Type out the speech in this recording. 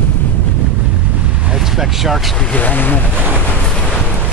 I expect sharks to be here any minute.